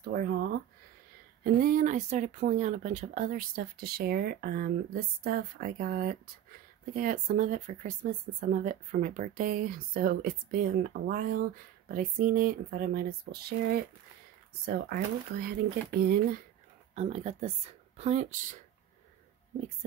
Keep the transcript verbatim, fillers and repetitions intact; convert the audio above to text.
Store haul. And then I started pulling out a bunch of other stuff to share. Um, this stuff I got, I think I got some of it for Christmas and some of it for my birthday. So it's been a while, but I seen it and thought I might as well share it. So I will go ahead and get in. Um, I got this punch. Mix